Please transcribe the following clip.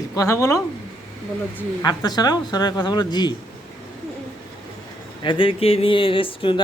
কথা বলো। বলো জি। হাতটা সরাও, সরায় কথা বলো জি। এদেরকে নিয়ে রেস্টুরেন্ট।